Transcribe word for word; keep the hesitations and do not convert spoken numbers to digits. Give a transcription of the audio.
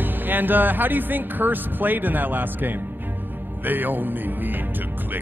And uh, how do you think Curse played in that last game? They only need to click.